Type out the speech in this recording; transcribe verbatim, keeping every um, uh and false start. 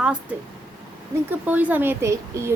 Last നിങ്ങൾക്കിപ്പോൾ ഈ സമയത്ത് ഈ.